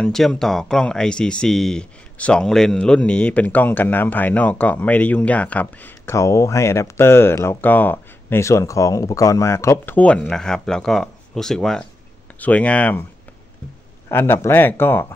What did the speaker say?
เชื่อมต่อกล้อง ICC 2 เลนส์รุ่นนี้เป็นกล้องกันน้ำภายนอกก็ไม่ได้ยุ่งยากครับ เขาให้อะแดปเตอร์แล้วก็ในส่วนของอุปกรณ์มาครบถ้วนนะครับ แล้วก็รู้สึกว่า สวยงาม อันดับแรกก็